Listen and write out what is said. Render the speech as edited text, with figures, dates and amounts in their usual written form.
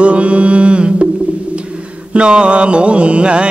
Nó muốn ai.